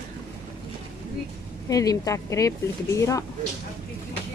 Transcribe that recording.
هذه متاع كريب الكبيرة.